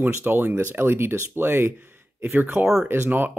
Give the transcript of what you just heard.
Installing this LED display, if your car is not